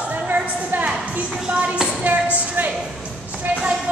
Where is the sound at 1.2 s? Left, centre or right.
Centre.